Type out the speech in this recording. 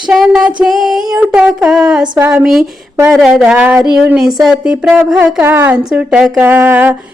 చేయుటక స్వామి వరదార్యుని సతి ప్రభ కాంచుటక.